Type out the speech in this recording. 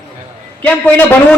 કેમ કોઈને ભણવું?